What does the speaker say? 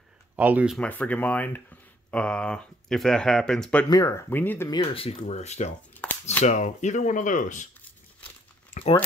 I'll lose my friggin' mind if that happens. But Mirror. We need the Mirror Secret Rare still. So, either one of those. Or